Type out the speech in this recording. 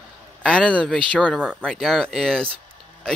And to be sure right there is a